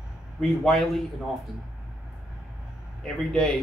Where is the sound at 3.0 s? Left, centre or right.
Centre.